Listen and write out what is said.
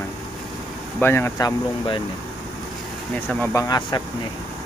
Banyak ngecamblung banyak nih. Ini sama Bang Asep nih.